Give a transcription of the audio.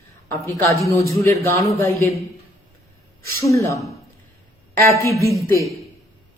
আপনি কাজী নজরুলের গানও গাইলেন, শুনলাম একই বৃন্তে।